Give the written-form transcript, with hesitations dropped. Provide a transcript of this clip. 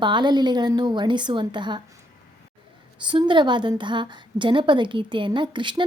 ಬಾಲಲೀಲೆಗಳನ್ನು ವರ್ಣಿಸುವಂತಹ ಸುಂದರವಾದಂತಹ ಜನಪದ ಗೀತೆಯನ್ನು ಕೃಷ್ಣನ.